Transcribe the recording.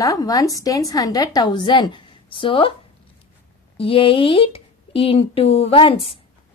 Ones, tens, hundred, thousand. So 8 into ones.